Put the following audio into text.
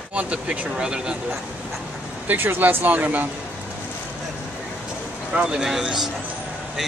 I want the picture rather than the pictures last longer, man. Probably, man.